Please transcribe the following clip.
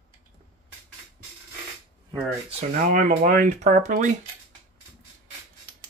Alright, so now I'm aligned properly.